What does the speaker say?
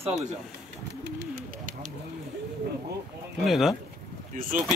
Alacağım. Bu ne lan? Yusuf.